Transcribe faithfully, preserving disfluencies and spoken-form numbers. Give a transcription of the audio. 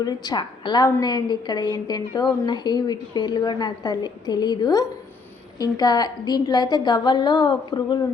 చాలా ఉన్నాయండి ఇక్కడ, ఏంటేంటో ఉన్నాయి, వీటి పేర్లు కూడా నాకు తెలీదు. ఇంకా దీంట్లో అయితే గవ్వల్లో పురుగులు.